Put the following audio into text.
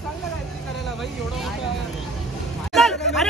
करायला भाई एवढं मोठं. अरे.